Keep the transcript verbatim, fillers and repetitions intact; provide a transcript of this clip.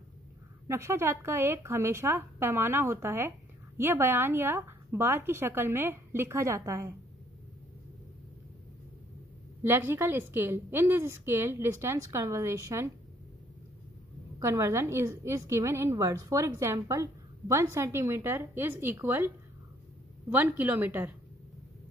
नक्शा जात का एक हमेशा पैमाना होता है। यह बयान या बार की शक्ल में लिखा जाता है। Lexical scale. In this scale, distance conversation conversion is, is given in words. For example, one centimeter is equal one kilometer.